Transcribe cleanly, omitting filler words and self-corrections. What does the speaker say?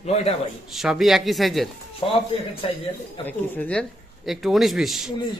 নয়টা ভাই। সবই একই সাইজের? সব এক সাইজের। একই সাইজের, একটু 19-20। 19।